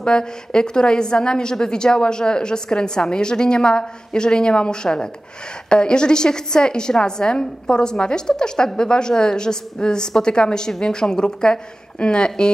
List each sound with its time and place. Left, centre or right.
0.0 s a woman's voice: left